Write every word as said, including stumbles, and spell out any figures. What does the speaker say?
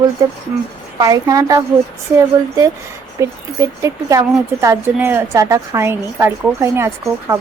বলতে পায়খানাটা হচ্ছে বলতে পেট পেটটা একটু কেমন হচ্ছে, তার জন্যে চাটা খাইনি, কালকেও খাইনি, আজকেও খাবো।